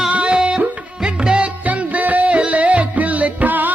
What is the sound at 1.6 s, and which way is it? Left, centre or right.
Music, right.